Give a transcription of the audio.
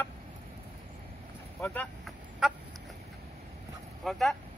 Volta. Up. Volta.